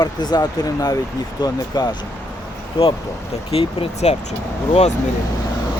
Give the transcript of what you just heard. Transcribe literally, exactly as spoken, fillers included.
Амортизатори навіть ніхто не каже. Тобто такий прицепчик в розмірі.